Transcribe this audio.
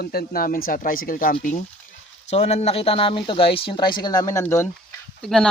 Content namin sa tricycle camping. So nakita namin to guys, yung tricycle namin nandun. Tignan.